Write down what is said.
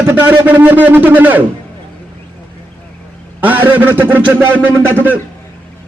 ആരോപണം ഉയർന്നു വന്നിട്ടുണ്ടല്ലോ. ആ ആരോപണത്തെ കുറിച്ച് എന്താ ഒന്നും മിണ്ടാത്തത്?